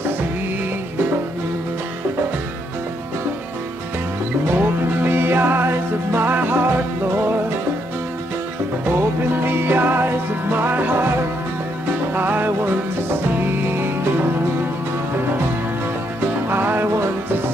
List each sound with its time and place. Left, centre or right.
4.6 s music: right
9.3 s music: right
12.1 s music: right
16.4 s music: right